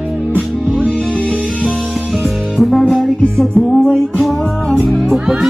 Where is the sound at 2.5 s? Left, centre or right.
Centre.